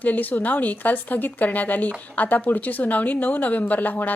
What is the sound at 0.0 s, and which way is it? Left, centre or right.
A woman's voice, left.